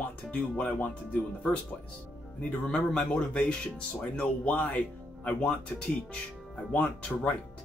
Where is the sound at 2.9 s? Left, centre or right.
Centre.